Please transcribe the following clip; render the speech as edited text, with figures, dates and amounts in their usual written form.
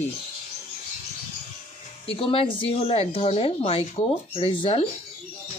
Ecomax জি হলো এক ধরনের মাইকোরিজাল।